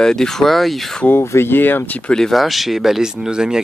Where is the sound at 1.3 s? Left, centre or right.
Left.